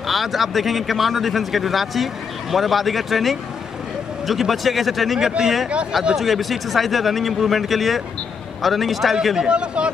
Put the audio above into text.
आज आप देखेंगे commando defence academy Ranchi Morabadi का ट्रेनिंग, जो कि बच्चे कैसे ट्रेनिंग करती है। आज बच्चों की एबीसी एक्सरसाइज है रनिंग इंप्रूवमेंट के लिए और रनिंग स्टाइल के लिए।